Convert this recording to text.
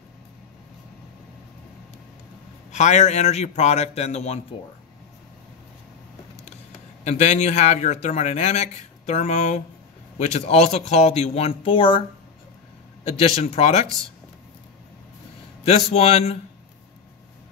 Higher energy product than the 1,4. And then you have your thermodynamic, thermo, which is also called the 1,4 addition product. This one